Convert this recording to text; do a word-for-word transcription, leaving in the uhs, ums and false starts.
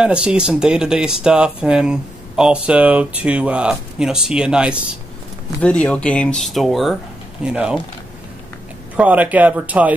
Kind of see some day-to-day stuff, and also to uh, you know, see a nice video game store, you know, product advertisement.